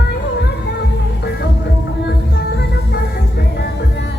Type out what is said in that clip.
หัวใจตกลงเมืองฟ้านกดาวใจหลัง